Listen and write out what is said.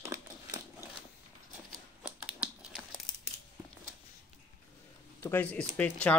तो गाइस इस पे चार।